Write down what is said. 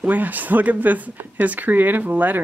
We have to look at this, his creative letter.